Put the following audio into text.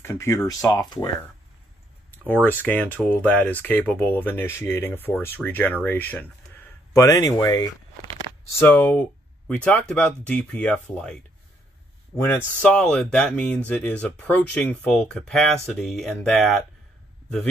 Computer software or a scan tool that is capable of initiating a forced regeneration. But anyway, so we talked about the DPF light. When it's solid, that means it is approaching full capacity and that the